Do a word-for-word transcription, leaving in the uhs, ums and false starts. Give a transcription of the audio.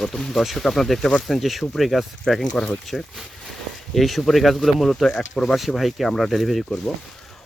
দর্শক, আপনারা দেখতে পাচ্ছেন যে সুপারি গাছ প্যাকিং করা হচ্ছে। এই সুপারি গাছগুলো মূলত এক প্রবাসী ভাইকে আমরা ডেলিভারি করব।